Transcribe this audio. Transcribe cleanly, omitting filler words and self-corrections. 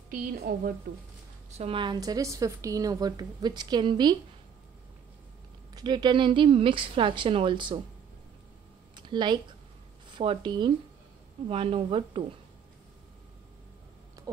15 over 2. So my answer is 15 over 2, which can be written in the mixed fraction also, like 14 1 over 2.